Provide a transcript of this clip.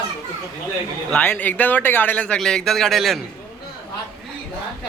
Line एकदाच वाटते गाड्याला, सगळे एकदाच गाड्याला.